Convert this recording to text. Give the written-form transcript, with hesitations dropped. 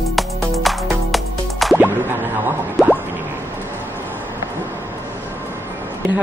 เดี๋ยวมาดูกันนะคะว่าของพี่ปานเป็นยังไง ถ้า